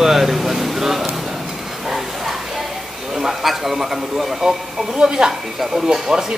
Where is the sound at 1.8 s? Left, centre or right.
Centre.